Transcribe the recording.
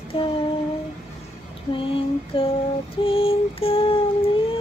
Sky. Twinkle, twinkle.